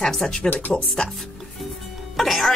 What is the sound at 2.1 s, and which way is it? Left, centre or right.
Speech, centre.